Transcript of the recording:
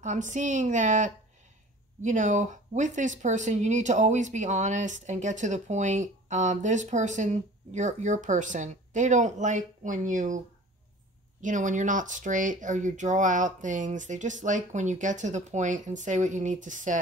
I'm seeing that, you know, with this person, you need to always be honest and get to the point. This person, your person, they don't like when you know, when you're not straight or you draw out things. They just like when you get to the point and say what you need to say.